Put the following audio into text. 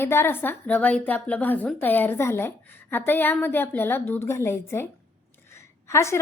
दार असा रवा इथे आपला भाजून तयार झालाय. आता यामध्ये आपल्याला दूध घालायचं आहे. हा शिरा.